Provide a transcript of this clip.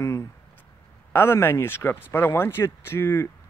other manuscripts, but I want you to